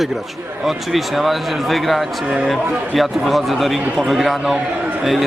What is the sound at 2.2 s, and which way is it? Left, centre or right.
Speech, centre.